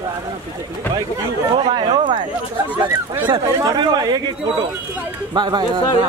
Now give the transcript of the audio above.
ओ भाई, ओ भाई। सर भाई एक एक photo. Bye bye.